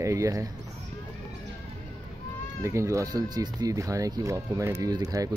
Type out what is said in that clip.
Area है, लेकिन जो असल चीज़ थी दिखाने की वो आपको मैंने व्यूज़ दिखाए कुछ।